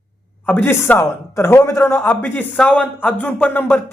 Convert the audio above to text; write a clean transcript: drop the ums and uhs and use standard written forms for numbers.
अभिजित सावंत. तर हो मित्रांनो, अभिजित सावंत अजून पण नंबर.